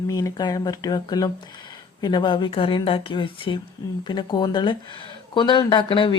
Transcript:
മീൻ കായം പുരട്ടി വെക്കലും പിന്നെ ബാബി കറി ഉണ്ടാക്കി വെച്ച്. പിന്നെ കൂന്തൽ ഉണ്ടാക്കണ.